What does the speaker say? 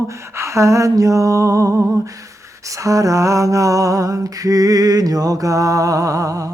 안녕, 사랑한 그녀가.